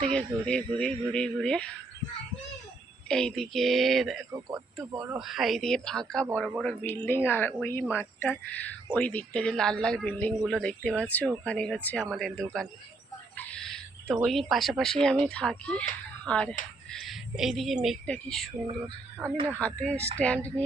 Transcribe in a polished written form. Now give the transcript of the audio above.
থেকে ঘুরে ঘুরে ঘুরে ঘুরে এইদিকে দেখো কত বড়, এইদিকে ফাঁকা বড় বড় বিল্ডিং, আর ওই মাঠটা ওই দিকটা যে লাল লাল বিল্ডিংগুলো দেখতে পাচ্ছ, ওখানে হচ্ছে আমাদের দোকান। তো ওই পাশাপাশি আমি থাকি। আর এইদিকে মেঘটা কি সুন্দর। আমি না হাতে স্ট্যান্ড নিয়ে।